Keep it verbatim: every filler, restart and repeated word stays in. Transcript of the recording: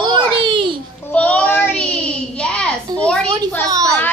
Forty. forty. Yes. forty plus five.